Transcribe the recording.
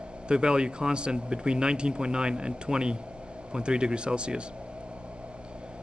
the value constant between 19.9 and 20.3 degrees Celsius.